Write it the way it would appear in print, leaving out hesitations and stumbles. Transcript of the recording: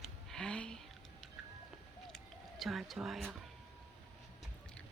에이, 좋아, 좋아요.